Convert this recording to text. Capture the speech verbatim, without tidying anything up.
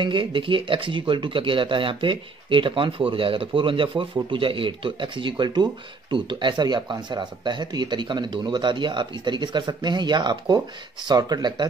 देखिए x is equal to क्या किया जाता है यहाँ पे eight upon four हो जाएगा, तो फोर वन जा four, four to जा एट, तो x is equal to two. तो ऐसा भी आपका आंसर आ सकता है। तो ये तरीका मैंने दोनों बता दिया, आप इस तरीके से कर सकते हैं या आपको शॉर्टकट लगता है।